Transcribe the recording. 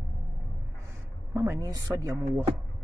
Mama ni nsɔ deɛ mowɔ.